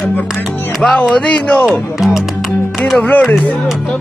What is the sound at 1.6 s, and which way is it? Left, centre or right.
Music, centre.